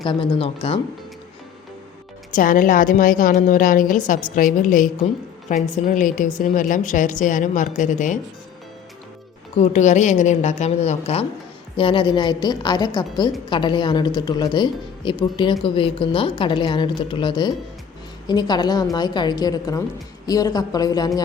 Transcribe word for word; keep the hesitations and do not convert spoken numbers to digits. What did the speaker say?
എന്ന് നോക്കാം. ചാനൽ ആദ്യമായി കാണുന്നവരാണെങ്കിൽ സബ്സ്ക്രൈബും ലൈക്കും ഫ്രണ്ട്സിനും റിലേറ്റീവ്സിനും എല്ലാം ഷെയർ ചെയ്യാനും മറക്കരുതേ. കൂട്ടുകറി എങ്ങനെ ഉണ്ടാക്കാമെന്ന് നോക്കാം. ഞാൻ അതിനായിട്ട് അര കപ്പ് കടലയാണ് എടുത്തിട്ടുള്ളത്. ഈ പുട്ടിനൊക്കെ ഉപയോഗിക്കുന്ന കടലയാണ് എടുത്തിട്ടുള്ളത്. ഇനി കടല നന്നായി കഴുകിയെടുക്കണം. ഈ ഒരു കപ്പളവിലാണ് ഞാൻ.